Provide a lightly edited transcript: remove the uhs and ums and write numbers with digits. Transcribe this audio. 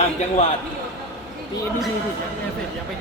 ต่างจังหวัด ปีนี้ทีผิดยังเสร็จยังไป